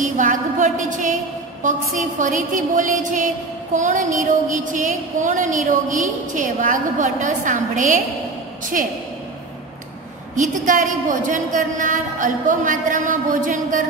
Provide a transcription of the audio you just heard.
વાગ્ભટ છે. પક્ષી ફરીથી બોલે છે, કોણ નિરોગી છે, કોણ નિરોગી છે? વાગ્ભટ સાંભળે છે. હિતકારી ભોજન કરનાર, અલ્પ માત્રામાં ભોજન કરનાર.